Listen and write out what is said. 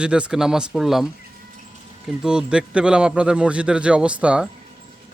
মসজিদে আজকে নামাজ পড়লাম, কিন্তু দেখতে পেলাম আপনাদের মসজিদের যে অবস্থা।